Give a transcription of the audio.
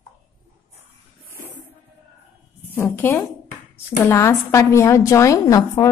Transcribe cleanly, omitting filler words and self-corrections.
Okay, so the last part we have joined. Now for